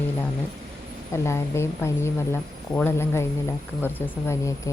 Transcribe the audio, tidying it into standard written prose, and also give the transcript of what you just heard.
ാണ്. എല്ലാവരുടെയും പനിയുമെല്ലാം കോളെല്ലാം കഴിഞ്ഞ് എല്ലാവർക്കും കുറച്ച് ദിവസം പനിയൊക്കെ.